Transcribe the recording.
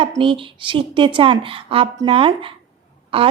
আপনি শিখতে চান। আপনার।